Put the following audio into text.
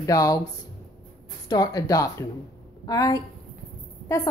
Dogs, start adopting them. All right? That's